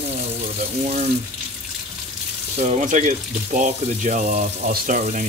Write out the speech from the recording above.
A little bit warm. So once I get the bulk of the gel off, I'll start with any